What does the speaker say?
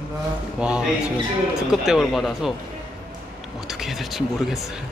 와, 지금 특급 대우를 받아서 어떻게 해야 될지 모르겠어요.